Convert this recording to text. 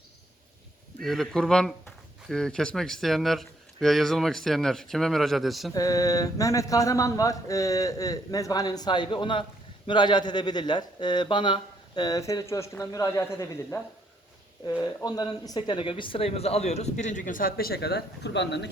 Öyle kurban kesmek isteyenler veya yazılmak isteyenler kime müracaat etsin? Mehmet Kahraman var, mezbahanenin sahibi. Ona müracaat edebilirler. Bana Ferit Coşkun'a müracaat edebilirler. Onların isteklerine göre biz sırayımızı alıyoruz. Birinci gün saat 5'e kadar kurbanlarını